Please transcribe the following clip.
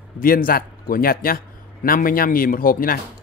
Viên giặt của Nhật nhá, 55.000 một hộp như này.